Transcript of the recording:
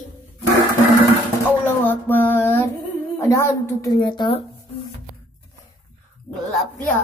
Allahu Akbar. Ada hantu ternyata. Gelap ya.